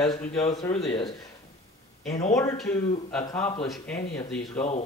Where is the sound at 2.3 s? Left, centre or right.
Centre.